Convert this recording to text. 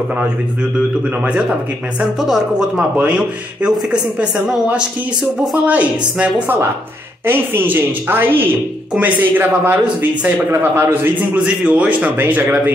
Canal de vídeos do YouTube não, mas eu tava aqui pensando, toda hora que eu vou tomar banho, eu fico assim pensando, não, acho que isso, eu vou falar isso, né? Vou falar. Enfim, gente, aí comecei a gravar vários vídeos, saí pra gravar vários vídeos, inclusive hoje também já gravei.